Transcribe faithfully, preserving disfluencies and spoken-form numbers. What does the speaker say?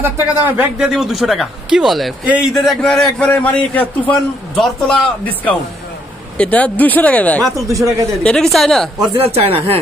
হাজার টাকা দামে ব্যাগ দিয়ে দিব দুশো টাকা। কি বলেন? এই ঈদের একবারে একবারে মানে তুফান ঝড়তলা ডিসকাউন্ট। এটা দুশো টাকা ব্যাগ, মাত্র দুশো টাকা দিয়ে। এটা কি চায়না? অরিজিনাল চায়না, হ্যাঁ।